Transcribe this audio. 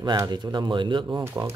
Vào thì chúng ta mời nước đúng không? Có.